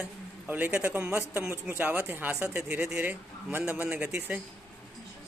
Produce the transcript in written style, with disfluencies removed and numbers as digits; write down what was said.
और लइका तको मस्त मुचमुचावत हे, हाँसत हे धीरे धीरे, मंद मंद गति से।